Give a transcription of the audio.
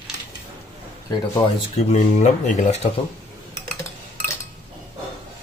এটা তো ice cube নিয়ে নিলাম এই গ্লাসটা তো।